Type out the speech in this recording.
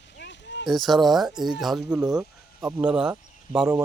এছাড়া এই ঘাসগুলো আপনারা 12 মাস।